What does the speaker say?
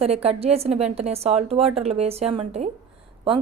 సరే కట్ చేసిన వెంటనే సాల్ట్ వాటర్లో వేసామంటే.